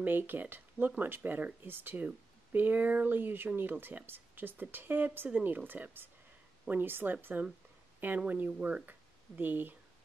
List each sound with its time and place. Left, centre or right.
0.0 s speech: right
8.5 s speech: centre
8.8 s speech: right